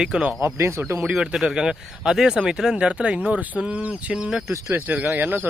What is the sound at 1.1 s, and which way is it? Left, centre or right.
Speech, centre.